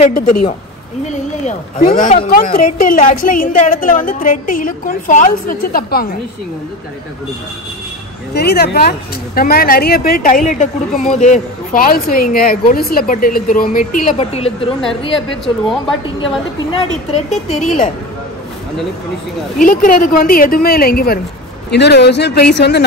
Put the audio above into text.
Thread தெரியும். இதுல இல்லையோ? பின் பக்கம் த்ரெட் இல்ல. ஆக்சுவலா இந்த இடத்துல வந்து த்ரெட் இழுக்கும், ஃபால்ஸ் வச்சு தப்பாங்க. ஃபினிஷிங் வந்து கரெக்டாக கொடுக்கும். தெரியுதாப்பா? நம்ம நிறைய பேர் டைலெட்டை கொடுக்கும் போது ஃபால்ஸ் வைங்க, கொலுசுல பட்டு இழுத்துரும், மெட்டியில பட்டு இழுத்துரும் நிறைய பேர் சொல்லுவோம். பட் இங்க வந்து பின்னாடி த்ரெட்டு தெரியல, அந்த அளவுக்கு ஃபினிஷிங்காக இழுக்கிறதுக்கு வந்து எதுவுமே இல்லை. இங்க பாருங்க, இதோட ஒரிஜினல் பிரைஸ் வந்து